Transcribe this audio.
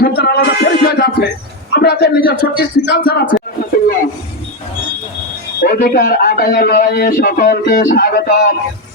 তার আলাদা পরিচয় আছে, আমাদের নিজস্ব কৃষ্টি কালচার আছে। অধিকার আদায়ের লড়াইয়ে সকলকে স্বাগত।